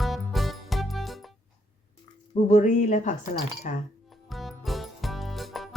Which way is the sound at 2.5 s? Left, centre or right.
Left.